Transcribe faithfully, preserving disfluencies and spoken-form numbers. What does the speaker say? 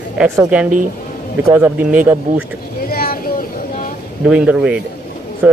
X L candy because of the mega boost during the raid. So.